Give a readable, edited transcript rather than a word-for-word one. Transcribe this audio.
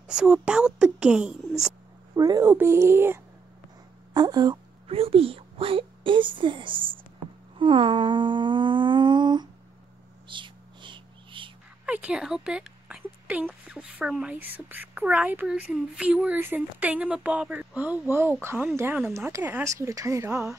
So about the games. Ruby. Uh-oh. Ruby, what is this? Aww. I can't help it. I'm thankful for my subscribers and viewers and thingamabobbers. Whoa, whoa, calm down. I'm not gonna ask you to turn it off.